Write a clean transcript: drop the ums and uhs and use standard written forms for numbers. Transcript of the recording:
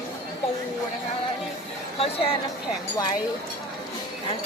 ปูนะคะแล้วนี่เขาแช่น้ำแข็งไว้ นะ